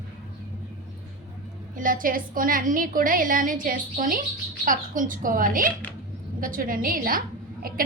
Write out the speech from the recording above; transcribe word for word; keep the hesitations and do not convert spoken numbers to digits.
ఇలా చేసుకొని అన్నీ కూడా ఇలానే చేసుకొని పక్కకు ఉంచుకోవాలి. ఇంకా చూడండి, ఇలా ఎక్కడ.